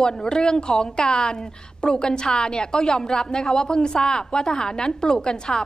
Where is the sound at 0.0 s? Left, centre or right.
Centre.